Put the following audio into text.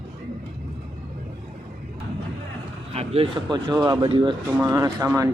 આપ જોઈ શકો છો, આ બધી વસ્તુમાં સામાન.